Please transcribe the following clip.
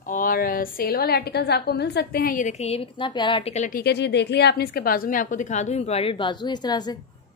और सेल वाले आर्टिकल्स आपको मिल सकते हैं। ये देखें, ये भी कितना प्यारा आर्टिकल है, ठीक है जी। देख लिया आपने, इसके बाजू में आपको दिखा दूँ, एम्ब्रॉयडर्ड बाजू है इस तरह से।